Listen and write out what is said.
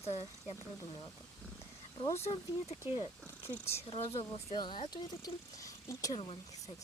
Я придумала то. Розові такі, чуть розово-фіолетові такі і червоні, кстати.